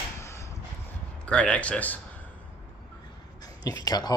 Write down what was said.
Great access. If you cut holes.